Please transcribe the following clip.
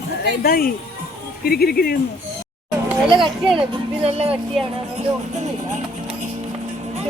ഇതായി കിരി കിരി കിരിയെന്ന്. നല്ല കട്ടിയാണ് ഗുൽബി, നല്ല കട്ടിയാണ്, അതുകൊണ്ട് ഒട്ടുന്നില്ല.